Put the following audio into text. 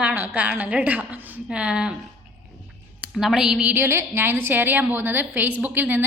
കാണണം കേട്ടോ. നമ്മൾ ഈ വീഡിയോയിൽ ഞാൻ ഇന്ന് ഷെയർ ചെയ്യാൻ പോകുന്നത് ഫേസ്ബുക്കിൽ നിന്ന്.